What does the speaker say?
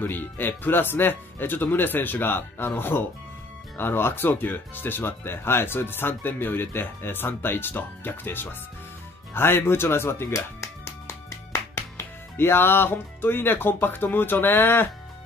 リー、プラスね、ちょっと宗選手が、悪送球してしまって、はい、それで3点目を入れて、3対1と逆転します。はい、ムーチョナイスバッティング。いやー、ほんといいね、コンパクトムーチョね。